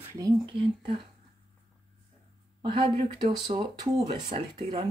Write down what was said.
Flink jente. Og her brukte også Tove seg lite grann.